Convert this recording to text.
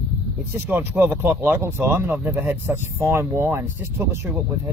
It's just gone 12 o'clock local time and I've never had such fine wines. Just talk us through what we've had.